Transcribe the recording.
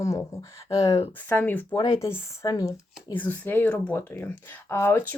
Самі впорайтесь самі із усією роботою. А очікуйте.